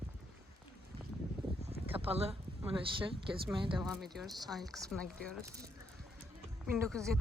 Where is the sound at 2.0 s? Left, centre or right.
Centre.